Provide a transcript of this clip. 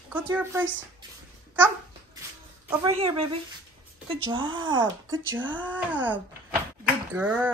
Go to your place. Come. Over here, baby. Good job. Good job. Good girl.